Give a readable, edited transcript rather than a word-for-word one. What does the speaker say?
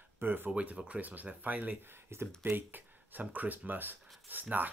Burford waiting for Christmas. And then finally is to bake some Christmas snacks.